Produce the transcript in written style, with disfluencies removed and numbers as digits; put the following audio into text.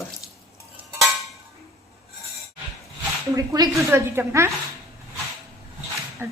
இப்படி குலுக்கி விட்டு வச்சிட்டோம்னா.